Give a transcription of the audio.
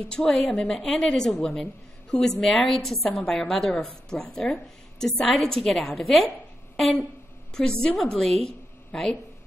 Toy, a Mema'enet is a woman who was married to someone by her mother or brother, decided to get out of it, and presumably, right,